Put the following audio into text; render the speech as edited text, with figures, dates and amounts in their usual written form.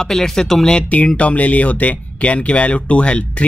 पे लेट से तुमने 3 टर्म ले लिए होते कि एन की वैल्यू 2 है, 3।